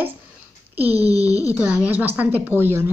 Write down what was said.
Y todavía es bastante pollo, ¿no?